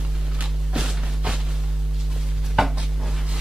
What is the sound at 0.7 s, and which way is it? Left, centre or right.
Music, centre.